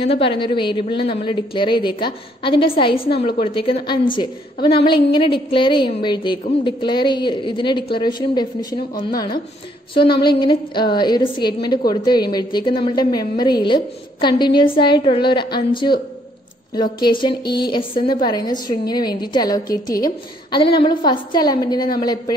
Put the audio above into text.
എന്ന് പറയുന്ന ഒരു വേരിയബിളിനെ നമ്മൾ ഡിക്ലെയർ ചെയ്തേക്കുക. അതിന്റെ സൈസ് നമ്മൾ കൊടുത്തേക്കുന്നത് 5. അപ്പോൾ നമ്മൾ ഇങ്ങനെ ഡിക്ലെയർ ചെയ്യുമ്പോഴത്തേക്കും ഇതിനെ ഡിക്ലറേഷനും ഡെഫിനിഷനും ഒന്നാണ്. സോ നമ്മളിങ്ങനെ ഈ ഒരു സ്റ്റേറ്റ്മെൻറ്റ് കൊടുത്തു കഴിയുമ്പോഴത്തേക്കും നമ്മളുടെ മെമ്മറിയിൽ കണ്ടിന്യൂസ് ആയിട്ടുള്ള ഒരു 5 ലൊക്കേഷൻ ഈ എസ് എന്ന് പറയുന്ന സ്ട്രിങ്ങിന് വേണ്ടിയിട്ട് അലോക്കേറ്റ് ചെയ്യും. അതിൽ നമ്മൾ ഫസ്റ്റ് എലമെൻറ്റിനെ നമ്മൾ എപ്പോഴും